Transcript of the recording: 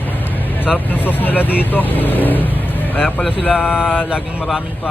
Sarap ng sauce nila dito. Kaya pala sila laging maraming tao.